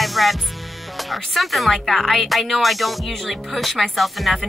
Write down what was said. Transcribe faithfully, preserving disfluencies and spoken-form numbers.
Reps or something like that. I, I know I don't usually push myself enough. And